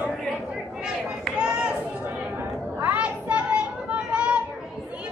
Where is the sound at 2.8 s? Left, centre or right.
Centre.